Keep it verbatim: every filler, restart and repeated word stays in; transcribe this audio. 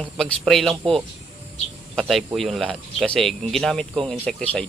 Pag-spray lang po, patay po yung lahat. Kasi yung ginamit kong insecticide,